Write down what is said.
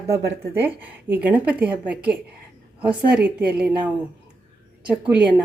ಹಬ್ಬ ಬರ್ತದೆ. ಈ ಗಣಪತಿ ಹಬ್ಬಕ್ಕೆ ಹೊಸ ರೀತಿಯಲ್ಲಿ ನಾವು ಚಕ್ಕುಲಿಯನ್ನು.